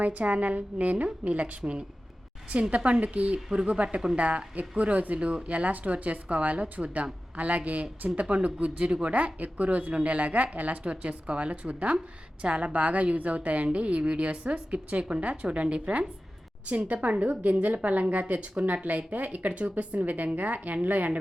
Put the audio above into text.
My channel. నేను మీ లక్ష్మిని. చింతపండుకి పురుగు పట్టకుండా ఎక్కువ రోజులు ఎలా స్టోర్ చేసుకోవాలో చూద్దాం. అలాగే చింతపండు గుజ్జుని కూడా ఎక్కువ రోజులు ఉండేలాగా ఎలా స్టోర్ చేసుకోవాలో చూద్దాం. చాలా బాగా యూజ్ అవుతాయండి ఈ వీడియోస్, స్కిప్ చేయకుండా చూడండి ఫ్రెండ్స్. చింతపండు గింజల పలంగా తెచ్చుకున్నట్లయితే ఇక్కడ చూపిస్తున్న విధంగా ఎండలో.